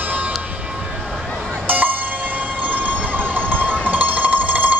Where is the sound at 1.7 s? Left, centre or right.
Right.